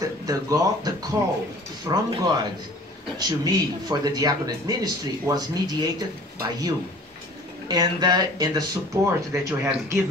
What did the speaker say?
The call from God to me for the diaconate ministry was mediated by you and the support that you have given.